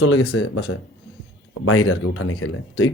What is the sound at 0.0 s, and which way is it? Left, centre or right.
Speech, left.